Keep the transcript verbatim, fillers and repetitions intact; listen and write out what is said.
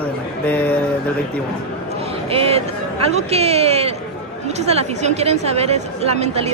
De, de, del veintiuno. Eh, algo que muchos de la afición quieren saber es la mentalidad.